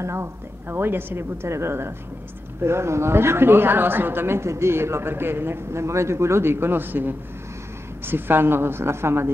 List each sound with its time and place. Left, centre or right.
0.0 s a woman's voice: right